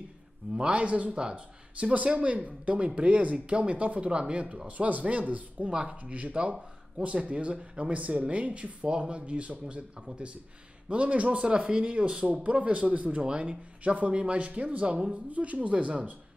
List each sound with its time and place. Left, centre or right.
0.6 s speech: right
4.6 s speech: right
5.7 s speech: right
10.9 s speech: right
11.4 s speech: right